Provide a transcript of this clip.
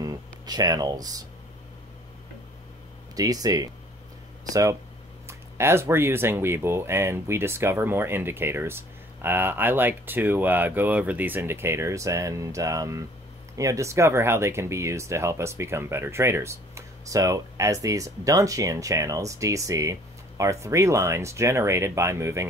Channels. DC. So, as we're using Webull and we discover more indicators, I like to go over these indicators and discover how they can be used to help us become better traders. So, as these Donchian channels, DC, are three lines generated by moving